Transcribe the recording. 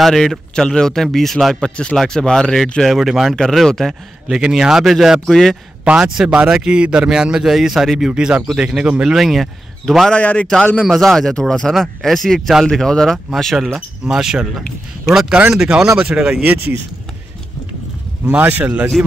Rate चल रहे होते हैं, 20 लाख 25 लाख से बाहर रेट जो है वो डिमांड कर रहे होते हैं। लेकिन यहाँ पे जो है आपको ये 5 से 12 की दरमियान में जो है ये सारी ब्यूटीज़ आपको देखने को मिल रही हैं। दोबारा यार एक चाल में मज़ा आ जाए थोड़ा सा ना, ऐसी एक चाल दिखाओ ज़रा। माशाल्लाह माशाल्लाह, थोड़ा करंट दिखाओ ना बछड़े का, ये चीज़ माशाल्लाह जी।